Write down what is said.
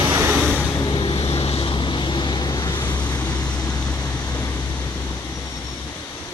(no speech)